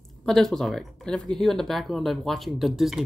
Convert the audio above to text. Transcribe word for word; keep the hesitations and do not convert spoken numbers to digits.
But this was alright. And if you can hear in the background, I'm watching the Disney.